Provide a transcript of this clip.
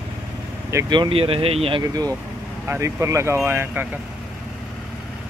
એક John dear હે અહીંયા આગળ, જો આ રીપર લગાવવા આયા કાકા.